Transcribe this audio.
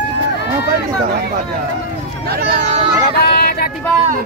Ngapain ditahan badan? Bapak, hati, Pak.